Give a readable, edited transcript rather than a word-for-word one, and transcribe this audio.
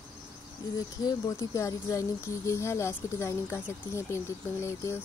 ये देखिए बहुत ही प्यारी डिज़ाइनिंग की गई है, लेस की डिज़ाइनिंग कर सकती हैं प्रिंटेड में लेके।